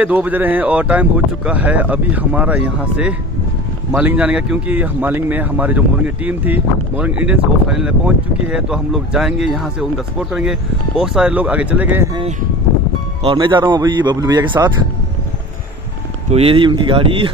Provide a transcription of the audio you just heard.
2 बज रहे हैं और टाइम हो चुका है अभी हमारा यहाँ से मालिंग जाने का, क्योंकि मालिंग में हमारे जो मोरंग की टीम थी, मोरंग इंडियंस, वो फाइनल में पहुंच चुकी है। तो हम लोग जाएंगे यहाँ से, उनका सपोर्ट करेंगे। बहुत सारे लोग आगे चले गए हैं और मैं जा रहा हूँ अभी बबलू भैया के साथ। तो ये रही उनकी गाड़ी।